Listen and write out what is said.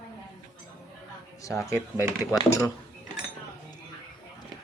Sakit 24.